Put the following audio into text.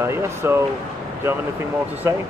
Yeah, so do you have anything more to say?